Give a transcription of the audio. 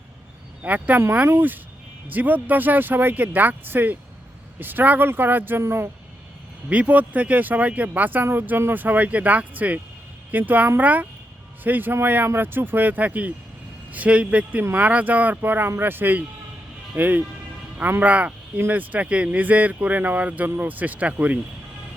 একটা মানুষ জীবদ্দশায় সবাইকে ডাকছে স্ট্রাগল করার জন্য, বিপদ থেকে সবাইকে বাঁচানোর জন্য সবাইকে ডাকছে, কিন্তু আমরা সেই সময়ে আমরা চুপ হয়ে থাকি। সেই ব্যক্তি মারা যাওয়ার পর আমরা ইমেজটাকে নিজের করে নেওয়ার জন্য চেষ্টা করি।